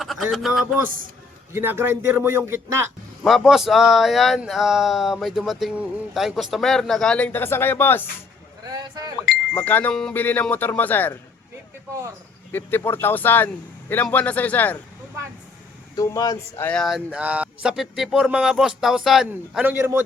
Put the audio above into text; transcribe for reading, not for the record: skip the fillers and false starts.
Ayan mga boss, ginagrinder mo yung gitna. Mga boss, ayan, may dumating tayong customer na galing. Taga saan kayo, boss? Sir, Magkanong bili ng motor mo, sir? 54. 54,000. Ilang buwan na sa'yo, sir? 2 months. 2 months. Ayan. Sa 54 mga boss, 1,000. Anong year model?